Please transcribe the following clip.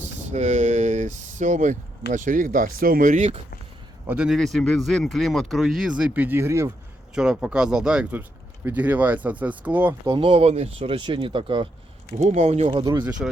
Сьомий, значить, рік, да, сьомий рік, 1,8 бензин, клімат, круїзи, підігрів. Вчора показував, да, як тут підігрівається це скло, тонований, широченні така гума у нього, друзі.